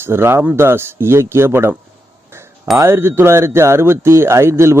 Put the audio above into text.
ராம்தாஸ் இயக்கிய படம். 1965இல்.